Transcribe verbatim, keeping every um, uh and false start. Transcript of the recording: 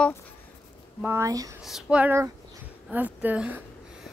My sweater of the.